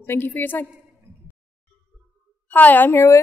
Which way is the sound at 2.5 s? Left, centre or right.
Left.